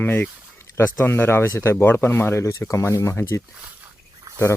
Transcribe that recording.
એક રસ્તો અંદર આવે છે, ત્યાં બોર્ડ પણ મારેલું છે કમાની મસ્જિદ તરફ.